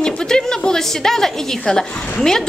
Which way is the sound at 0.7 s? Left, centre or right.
Centre.